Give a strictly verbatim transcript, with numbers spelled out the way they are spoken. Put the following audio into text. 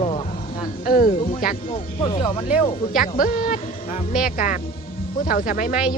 บอก นั่น เออรู้จัก โลกโซเชียลมันเร็ว รู้จักเบิด ครับ แม่กับผู้เฒ่าสมัยใหม่